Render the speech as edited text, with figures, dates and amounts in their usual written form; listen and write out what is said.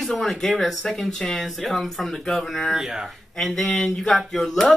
The one that gave her that second chance to come from the governor. Yeah. And then you got your love.